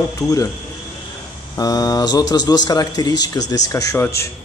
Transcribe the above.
Altura. As outras duas características desse caixote.